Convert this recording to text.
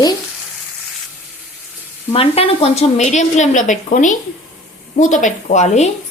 మంటను కొంచెం మీడియం ఫ్లేమ్లో పెట్టుకొని మూత పెట్టుకోవాలి.